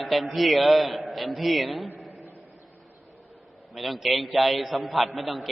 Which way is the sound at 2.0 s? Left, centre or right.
Centre.